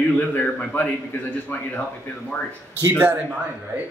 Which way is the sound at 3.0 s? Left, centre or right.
Right.